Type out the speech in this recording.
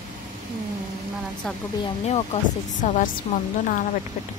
మనం సగ్గుబియ్యంని ఒక 6 అవర్స్ ముందు నానబెట్టి.